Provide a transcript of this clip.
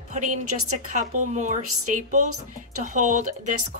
Putting just a couple more staples to hold this